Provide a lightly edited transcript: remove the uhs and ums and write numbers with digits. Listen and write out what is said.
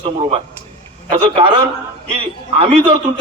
समोर उभा आहे. याचं कारण की आम्ही जर तुमच्या